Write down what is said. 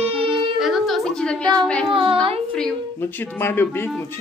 Eu não tô sentindo as minhas pernas de tão frio. Não tito mais meu bico, não tito.